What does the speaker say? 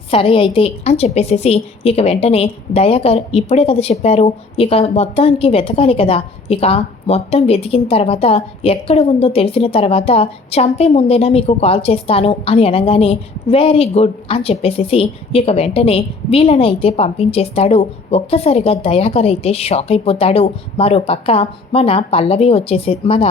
సరే అయితే అని చెప్పేసేసి ఇక వెంటనే దయాకర్ ఇప్పుడే కదా చెప్పారు, ఇక మొత్తానికి వెతకాలి కదా, ఇక మొత్తం వెతికిన తర్వాత ఎక్కడ ఉందో తెలిసిన తర్వాత చంపే ముందైనా మీకు కాల్ చేస్తాను అని అనగానే వెరీ గుడ్ అని చెప్పేసేసి ఇక వెంటనే వీళ్ళనైతే పంపించేస్తాడు. ఒక్కసారిగా దయాకర్ అయితే షాక్ అయిపోతాడు. మరో పక్క మన పల్లవి వచ్చేసి మన.